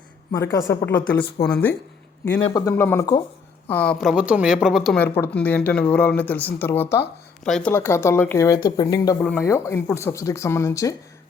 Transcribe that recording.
మరి కాసేపట్లో తెలిసిపోనుంది. ఈ నేపథ్యంలో మనకు ప్రభుత్వం ఏ ప్రభుత్వం ఏర్పడుతుంది ఏంటి అనే వివరాలన్నీ తెలిసిన తర్వాత రైతుల ఖాతాల్లోకి ఏవైతే పెండింగ్ డబ్బులు ఉన్నాయో ఇన్పుట్ సబ్సిడీకి సంబంధించి.